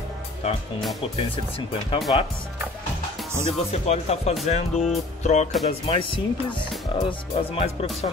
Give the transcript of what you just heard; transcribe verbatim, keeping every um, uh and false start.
tá? Com uma potência de cinquenta watts, onde você pode estar fazendo troca das mais simples às, às mais profissionais.